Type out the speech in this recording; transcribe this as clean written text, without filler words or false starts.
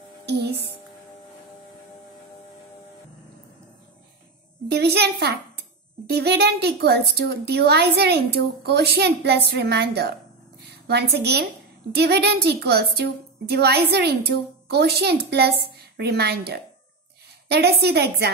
Is division fact. Dividend equals to divisor into quotient plus remainder. Once again, dividend equals to divisor into quotient plus remainder. Let us see the example.